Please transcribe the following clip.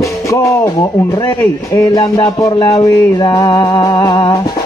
Como un rey, él anda por la vida.